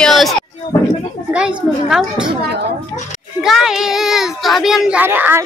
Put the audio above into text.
Guys, moving out. Guys, तो अभी हम जा रहे हैं।